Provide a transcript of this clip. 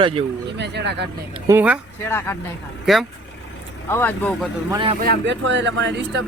જેવું. મેં છેડા કાઢ નાખ્યા. હું હા? છેડા કાઢ નાખ્યા. કેમ? અવાજ બહુ કરતો મને, પછી આમ બેઠો એટલે મને ડિસ્ટર્બ.